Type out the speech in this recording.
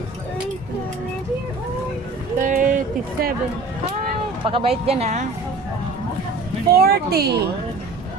37. Ay, pakabait dyan ah. 40.